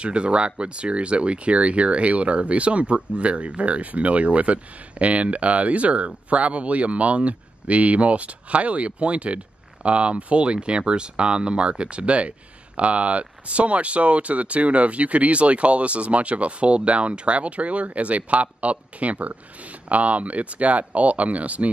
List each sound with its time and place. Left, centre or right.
0.0 s speech: right